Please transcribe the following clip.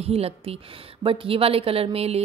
लगती, बट ये वाले कलर में।